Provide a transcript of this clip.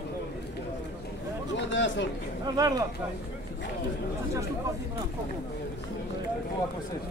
Erdha, erdha.